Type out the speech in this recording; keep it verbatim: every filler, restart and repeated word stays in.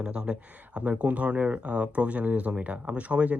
না, তাহলে আপনার কোন ধরনের প্রফেশনালিজম এটা? আমরা সবাই জানি।